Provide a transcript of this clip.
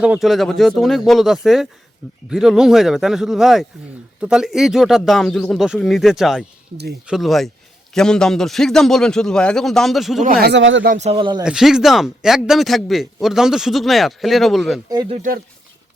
তখন চলে যাবো, যেহেতু অনেক বলদ আছে, ভিডিও লং হয়ে যাবে, তাই না সদুল ভাই? তো তাহলে এই জোড়াটার দাম যদি কোনো দর্শক নিতে চায়, জি। সদুল ভাই কেমন দাম দর? ফিক্স দাম বলবেন সদুল ভাই, আজ এখন দাম দর সুযোগ নাই। হাজার হাজার দাম সাবাল। ফিক্স দাম একদমই থাকবে, ওর দাম দর সুযোগ নাই আর, খালি এটা বলবেন। এই দুইটার।